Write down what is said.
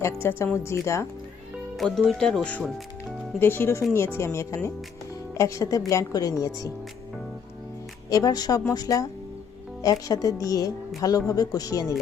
1 চা চামচ জিরা ও 2টা রসুন, দেশি রসুন নিয়েছি আমি এখানে, একসাথে ব্লেন্ড করে নিয়েছি। এবার সব মশলা একসাথে দিয়ে ভালোভাবে কষিয়ে নিলাম।